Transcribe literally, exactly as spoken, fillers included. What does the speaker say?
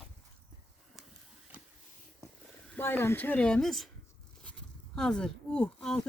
Bayram çöreğimiz hazır. Uh, altı.